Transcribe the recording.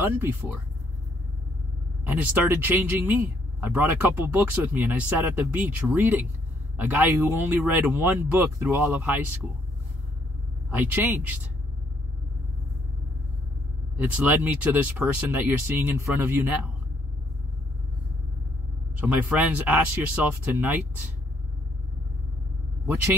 Done before. And it started changing me. I brought a couple books with me and I sat at the beach reading. A guy who only read one book through all of high school. I changed. It's led me to this person that you're seeing in front of you now. So my friends, ask yourself tonight, what changed?